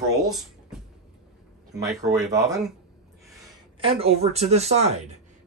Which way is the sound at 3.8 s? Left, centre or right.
Centre.